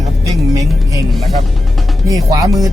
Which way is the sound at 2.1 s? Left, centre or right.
Centre.